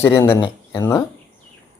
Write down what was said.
ആശ്ചര്യം തന്നെ എന്ന്.